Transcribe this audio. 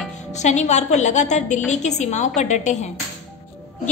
शनिवार को लगातार दिल्ली की सीमाओं पर डटे हैं।